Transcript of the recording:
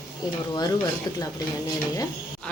இது ஒரு வறுத்துக்கலாம் அப்படி எண்ணெயிலேயே.